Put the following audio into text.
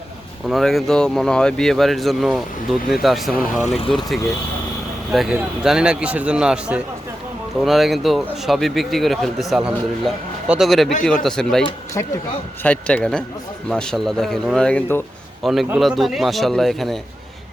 ওনারা কিন্তু মনে হয় বিয়ে বাড়ির জন্য দুধ নিতে আসছে মনে হয় অনেক দূর থেকে। দেখেন, জানি না কিসের জন্য আসছে। তো ওনারা কিন্তু সবই বিক্রি করে ফেলতেছে আলহামদুলিল্লাহ। কত করে বিক্রি করতেছেন ভাই? 60 টাকা। 60 টাকা না? মাশাল্লাহ। দেখেন ওনারা কিন্তু অনেকগুলা দুধ মাশাল্লাহ এখানে।